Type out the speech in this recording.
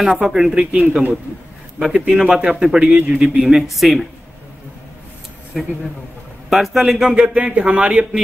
Of a country की income होती है। बाकी तीनों बातें आपने पढ़ी हुई है जीडीपी में, सेम है। पर्सनल इनकम कहते हैं कि हमारी अपनी।